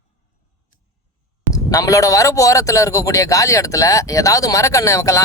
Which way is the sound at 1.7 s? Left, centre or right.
Left.